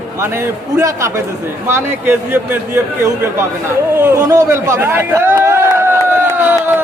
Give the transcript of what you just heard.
মানে পুরা কাঁপে দিছে, মানে কেজিএফ মেজিএফ কেউ বেল পাবে না, কোনো বেল পাবে না।